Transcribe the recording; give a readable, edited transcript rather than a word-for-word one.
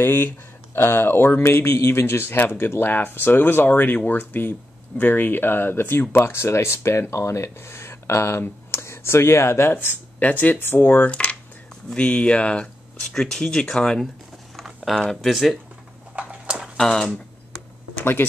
Or maybe even just have a good laugh. So it was already worth the few bucks that I spent on it. So yeah, that's it for the Strategicon visit. Like I